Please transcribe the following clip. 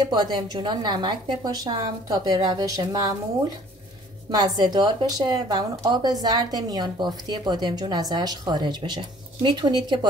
بادمجونا نمک بپاشم تا به روش معمول مزه‌دار بشه و اون آب زرد میان بافتی بادمجون ازش خارج بشه. می‌تونید که.